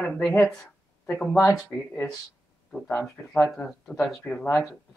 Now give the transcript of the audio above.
they hit, the combined speed is 2 times speed of light, 2 times the speed of light.